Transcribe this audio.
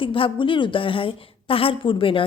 ভাবগুলির উদয় হয়, তাহার পূর্বে নয়।